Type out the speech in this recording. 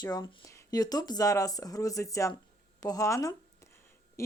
Що YouTube зараз грузиться погано.